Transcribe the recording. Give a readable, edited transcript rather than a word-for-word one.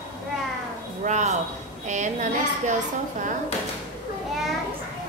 Brown. Brown. And let's spell sofa. S.